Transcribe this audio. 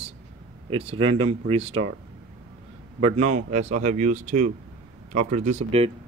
It's random restart. But now, as I have used two, after this update,